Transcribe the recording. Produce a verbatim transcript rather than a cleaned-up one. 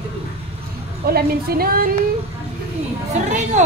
Ola min sinen. Sering.